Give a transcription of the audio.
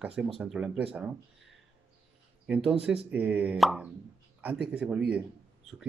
Que hacemos dentro de la empresa, ¿no? Entonces, antes que se me olvide, suscríbete.